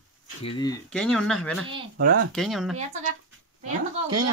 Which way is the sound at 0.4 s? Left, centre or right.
Centre.